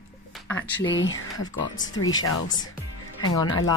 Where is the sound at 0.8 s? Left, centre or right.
Left.